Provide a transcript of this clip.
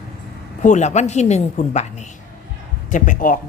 พู้นละวันที่ 1 พู้นบาดนี้ จะไปออก